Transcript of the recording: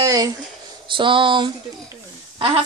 So I have.